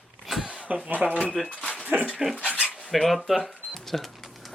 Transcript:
안돼. 내가 왔다. 자.